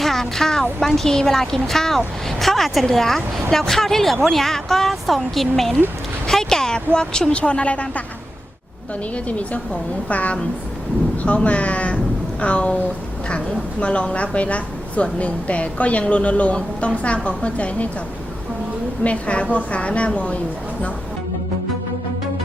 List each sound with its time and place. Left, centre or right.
0.0 s a sound: centre
0.9 s a woman's voice: centre; by 8.0 s left
9.1 s a woman's voice: left
11.3 s a woman's voice: left
19.0 s a woman's voice: left